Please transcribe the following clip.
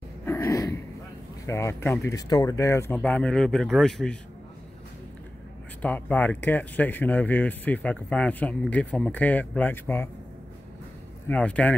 So I come to the store today. I was going to buy me a little bit of groceries. I stopped by the cat section over here to see if I could find something to get for my cat, Black Spot. And I was standing